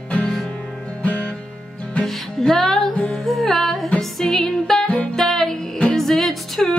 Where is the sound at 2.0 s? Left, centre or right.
Centre.